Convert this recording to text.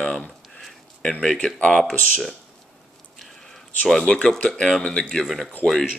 M and make it opposite. So I look up the M in the given equation.